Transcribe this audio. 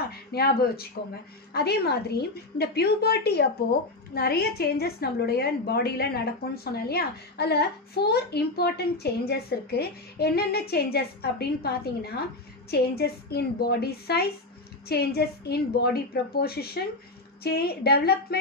ஞாபகம் வச்சுக்கோங்க. அதே மாதிரி இந்த பியூபர்ட்டி அப்போது நிறைய சேஞ்சஸ் நம்மளுடைய பாடியில் நடக்கும்னு சொன்னேன் இல்லையா? அதில் 4 இம்பார்ட்டன்ட் சேஞ்சஸ் இருக்குது. என்னென்ன சேஞ்சஸ் அப்படின்னு பார்த்தீங்கன்னா, changes in body size, changes in body proportion, development.